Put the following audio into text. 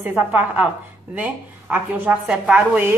Vocês, né? Aqui eu já separo ele.